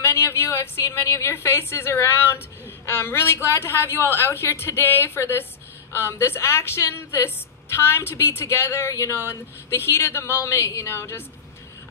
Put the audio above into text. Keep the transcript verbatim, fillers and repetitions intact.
Many of you, I've seen many of your faces around. I'm really glad to have you all out here today for this, um, this action, this time to be together, you know, in the heat of the moment, you know, just.